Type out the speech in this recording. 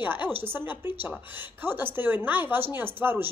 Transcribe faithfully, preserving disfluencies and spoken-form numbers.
Evo što sam ja pričala, kao da ste joj najvažnija stvar u